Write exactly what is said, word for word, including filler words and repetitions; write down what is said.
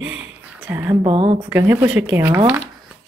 자, 한번 구경해 보실게요.